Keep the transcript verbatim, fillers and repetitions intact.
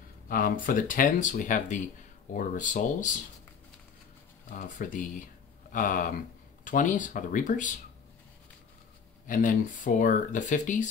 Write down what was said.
Um, for the tens, we have the Order of Souls. Uh, for the um, twenties are the Reapers. And then for the fifties,